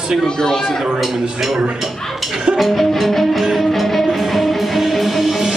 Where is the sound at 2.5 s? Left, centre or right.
Centre.